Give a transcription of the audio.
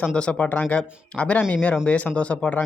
சந்தோஷப்படுறாங்க. அபிராமியுமே ரொம்பவே சந்தோஷப்படுறாங்க.